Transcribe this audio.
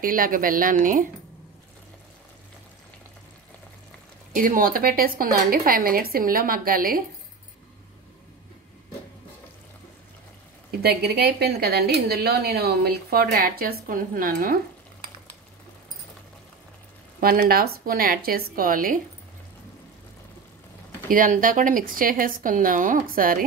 ఇలాగ బెల్లాన్ని ఇది మూత పెట్టేసుకుందాం అండి. 5 మినిట్స్ సిమ్లో మగ్గాలి. ఇది దగ్గరికి అయిపోయింది కదండి. ఇందులో నేను milk powder add చేసుకుంటున్నాను. 1.5 స్పూన్ యాడ్ చేసుకోవాలి. ఇదంతా కూడా మిక్స్ చేసేసుకుందాము ఒకసారి.